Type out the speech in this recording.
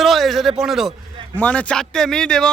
এই সাইডে 15, মানে 4টে মিনিট এবং।